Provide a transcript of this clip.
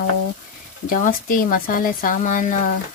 ನಾವು ಜಾಸ್ತಿ ಮಸಾಲೆ ಸಾಮಾನು.